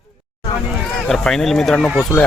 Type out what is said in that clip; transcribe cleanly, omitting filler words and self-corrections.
तर फायनली मित्रांनो, पोचलोय.